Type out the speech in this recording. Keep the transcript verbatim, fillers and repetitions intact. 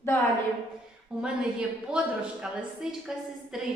Далі у мене є подружка лисичка-сестричка.